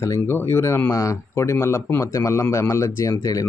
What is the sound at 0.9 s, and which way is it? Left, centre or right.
Speech, left.